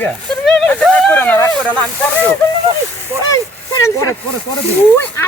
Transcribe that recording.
আচ্ছা, রাগ করো না, রাগ করো না, আমি পরে দেবো। পরে পরে পরে দিব। তুই।